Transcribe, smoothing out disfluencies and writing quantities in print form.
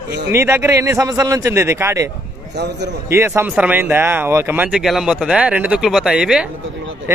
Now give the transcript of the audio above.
నీ దగ్గర ఎన్ని సంవత్సరాల నుంచి ఉంది ఇది కాడి? ఏ సంవత్సరం అయిందా? ఓకే, మంచి గెలం పోతుందా? రెండు దుక్కులు పోతాయి ఇవి.